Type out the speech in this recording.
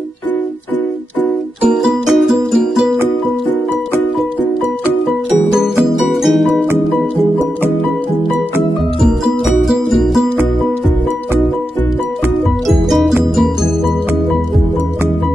(no speech)